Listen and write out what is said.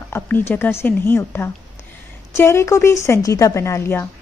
अपनी जगह से नहीं उठा। चेहरे को भी संजीदा बना लिया।